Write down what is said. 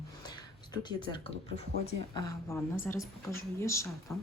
Тут є дзеркало при вході, ванна, зараз покажу, є шафа.